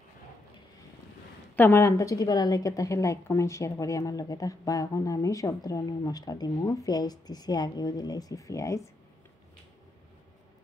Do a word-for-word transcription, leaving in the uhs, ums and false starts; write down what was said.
তো আমার রান্না যদি ভালো লাগে তাহলে like, comment, share করে আমার লগে থাকবা। এখন আমি সব ধরনের মশলা দিমু। পেঁয়াজ দিছি, আগেও দিলাইছি পেঁয়াজ।